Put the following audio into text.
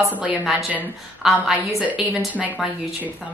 Possibly imagine. I use it even to make my YouTube thumbnails.